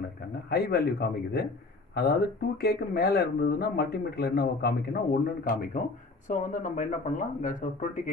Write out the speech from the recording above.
இருக்காங்க. High value காமிக்குது. அதாவது 2Kக்கு மேலே இருந்ததுன்னா மல்டிமீட்டரில் என்ன காமிக்குன்னா 1ன்னு காமிக்கும். ஸோ வந்து நம்ம என்ன பண்ணலாம், இங்கே 20K.